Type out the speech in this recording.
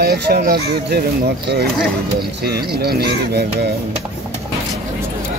সাদা দুধের মতোই জীবন ছিল নির্ভেজাল।